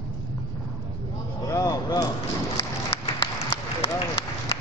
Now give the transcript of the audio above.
Bravo, bravo. Bravo.